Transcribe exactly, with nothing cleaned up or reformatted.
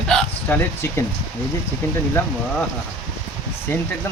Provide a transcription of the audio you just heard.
স্টাইলের চিকেন। এই যে চিকেনটা নিলাম, আহ সেন্ট একদম।